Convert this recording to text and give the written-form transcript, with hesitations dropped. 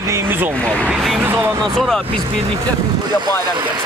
Birliyimiz olmalı. Birliyimiz olandan sonra biz birlikdə Füzuliyə bayram gətiririz.